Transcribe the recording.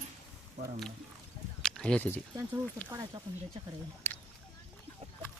पोरांना. येते ती. त्यांचं होस तर पडायचं आपण चक्कर येईल.